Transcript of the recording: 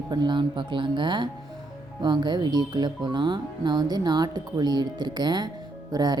பண்ணலான்னு பார்க்கலாங்க. வாங்க வீடியோக்குள்ளே போகலாம். நான் வந்து நாட்டுக்கோழி எடுத்திருக்கேன். ஒரு அரை.